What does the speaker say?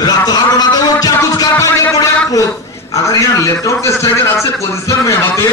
रफ्तार बनाते हुए क्या कुछ कर पाएंगे? बढ़िया क्रॉस। अगर यहाँ लेफ्ट आउट के स्ट्राइकर अच्छे पोजीशन में होते।